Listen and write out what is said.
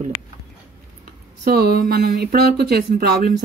So మనం ఇప్పటివరకు చేసిన ప్రాబ్లమ్స్.